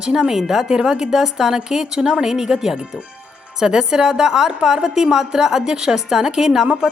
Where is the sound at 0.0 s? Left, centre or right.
Centre.